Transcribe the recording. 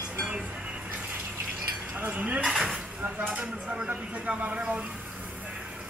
अरे सुनील, चाहते मिर्च का बेटा पीछे क्या मांग रहे हैं बाबूजी?